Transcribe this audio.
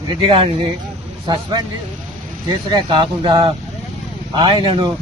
రెడ్డి గారిని సస్పెండ్ చేసుడే కాకుండా ఆయనను.